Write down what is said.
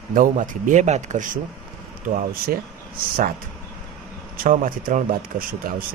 9માંથી 2 બાદ કરશું તો આવશે 7. 6માંથી 3 બાદ કરશું તો આવશે.